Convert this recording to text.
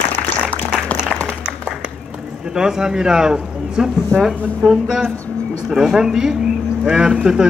Für das haben wir auch einen super Partner gefunden aus der Romandie. Er tut